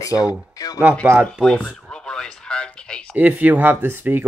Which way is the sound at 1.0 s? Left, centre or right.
Right.